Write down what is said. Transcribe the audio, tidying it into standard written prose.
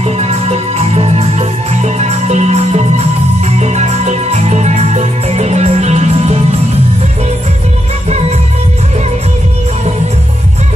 (no speech)